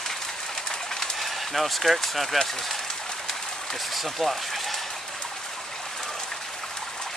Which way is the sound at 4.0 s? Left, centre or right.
Centre.